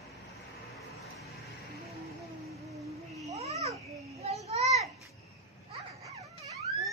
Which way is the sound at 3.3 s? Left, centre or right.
Right.